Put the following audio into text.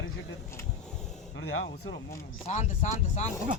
ನೋಡಿದ್ಯಾ ಉಸಿರು? ಶಾಂತ ಶಾಂತ ಶಾಂತ.